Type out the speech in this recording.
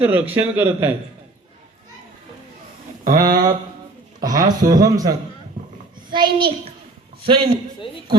रक्षण करत आहेत. हा हा सोहम सांग. सैनिक. सैनिक. सैनिक.